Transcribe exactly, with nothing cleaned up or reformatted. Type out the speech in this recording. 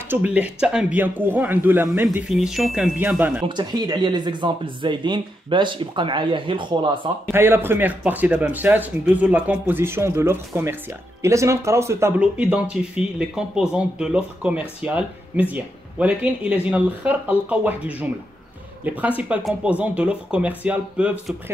لاحظتوا باللي حتى un bien courant عنده la même définition qu'un bien banal. Donc تنحيد عليا les exemples الزايدين باش يبقى معايا هي الخلاصة. هاي la première partie دابا مشات، ندوزو la composition de l'offre commerciale. الا جينا نقراو ce tableau identifie les composantes de l'offre commerciale مزيان، ولكن الا جينا للآخر نلقاو واحد الجملة: Les principales composantes de l'offre commerciale peuvent se.